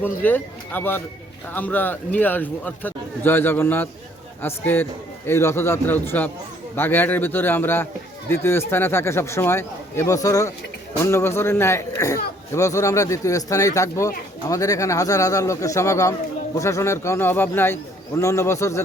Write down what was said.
মন্দিরে আবার আমরা নিয়ে আসবো। অর্থাৎ জয় জগন্নাথ। আজকের এই রথযাত্রা উৎসব বাগেরহাটের ভিতরে আমরা দ্বিতীয় স্থানে থাকে সবসময়। এবছর অন্য বছরের ন্যায় এবছর আমরা দ্বিতীয় স্থানেই থাকব। আমাদের এখানে হাজার হাজার লোকের সমাগম, প্রশাসনের কোনো অভাব নাই। অন্য অন্য বছর।